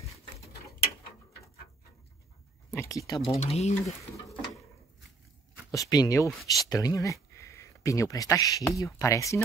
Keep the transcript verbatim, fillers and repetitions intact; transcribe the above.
Aqui tá bom ainda. Os pneus, estranho, né? Pneu parece que tá cheio. Parece não.